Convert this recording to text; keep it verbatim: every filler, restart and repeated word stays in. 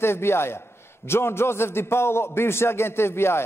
F B I-a. John Joseph DiPaolo, bivši agent F B I-a.